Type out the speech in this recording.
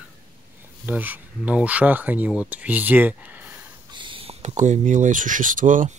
Даже на ушах они вот везде. Такое милое существо.